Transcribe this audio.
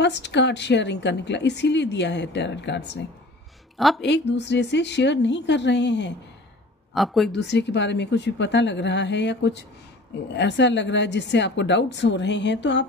First card sharing का निकला, इसीलिए दिया है टैरोट कार्ड्स ने। आप एक दूसरे से शेयर नहीं कर रहे हैं, आपको एक दूसरे के बारे में कुछ भी पता लग रहा है या कुछ ऐसा लग रहा है जिससे आपको डाउट्स हो रहे हैं, तो आप